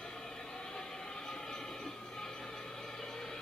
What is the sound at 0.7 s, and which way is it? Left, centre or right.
Train, centre.